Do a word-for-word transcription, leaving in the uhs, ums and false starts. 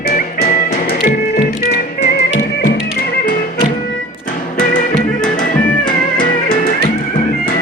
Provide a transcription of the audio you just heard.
(no speech)